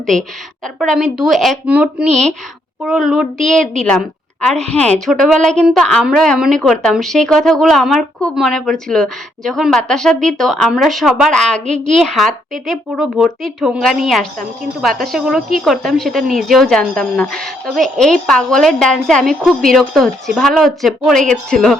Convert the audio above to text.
দে। তারপর আমি দু এক মুঠ নিয়ে পুরো লুট দিয়ে দিলাম। আর হ্যাঁ, ছোটোবেলায় কিন্তু আমরাও এমনই করতাম, সেই কথাগুলো আমার খুব মনে পড়ছিল। যখন বাতাসা দিত, আমরা সবার আগে গিয়ে হাত পেতে পুরো ভর্তি ঠোঙ্গা নিয়ে আসতাম, কিন্তু বাতাসাগুলো কী করতাম সেটা নিজেও জানতাম না। তবে এই পাগলের ডান্সে আমি খুব বিরক্ত হচ্ছি, ভালো হচ্ছে, পড়ে গেছিলো।